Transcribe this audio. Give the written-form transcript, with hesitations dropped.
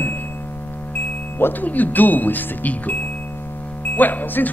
What will you do with the eagle? Well, since